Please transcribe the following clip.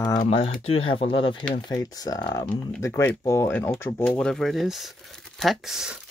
I do have a lot of Hidden Fates, the Great Ball and Ultra Ball, whatever it is, packs.